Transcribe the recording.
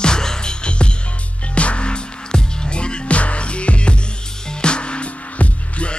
Money back.